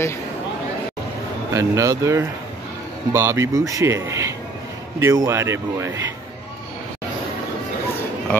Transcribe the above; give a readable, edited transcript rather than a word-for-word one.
Another Bobby Boucher, the water boy.